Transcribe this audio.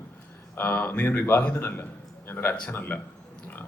അന്ന് ഞാൻ വിവാഹിതനല്ല, ഞാനൊരു അച്ഛനല്ല.